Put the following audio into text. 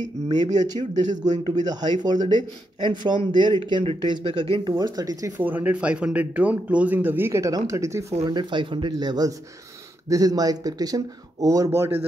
May be achieved. This is going to be the high for the day, and from there it can retrace back again towards 33,400 500 drone, closing the week at around 33,400 500 levels. This is my expectation. Overbought is the